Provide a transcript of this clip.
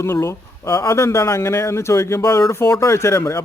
അതെന്താണ് അങ്ങനെ എന്ന് ചോദിക്കുമ്പോൾ അവരോട് ഫോട്ടോ അയച്ചു തരാൻ പറയും.